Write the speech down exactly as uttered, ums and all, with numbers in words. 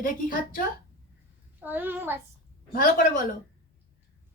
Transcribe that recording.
এটা কি খাচ্ছ? ভালো করে বলো।